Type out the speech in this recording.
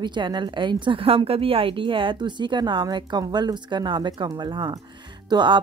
भी channel, Instagram का भी आईडी है, तो उसी का नाम है कंवल, उसका नाम है कंवल। हाँ, तो आप।